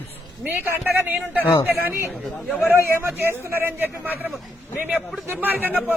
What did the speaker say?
మీకు అండగా నేనుంటాను, అంతేగాని ఎవరో ఏమో చేస్తున్నారని చెప్పి మాత్రం మేము ఎప్పుడు దుర్మార్గంగా.